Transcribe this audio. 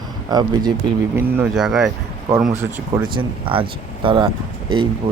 বিজেপির বিভিন্ন জায়গায় কর্মসূচি করেছেন। আজ তারা এই।